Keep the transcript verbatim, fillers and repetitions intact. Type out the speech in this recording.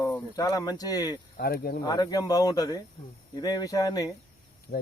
చాలా మంచి ఆరోగ్యాన్ని ఆరోగ్యం బాగుంటది. ఇదే విషయాన్ని.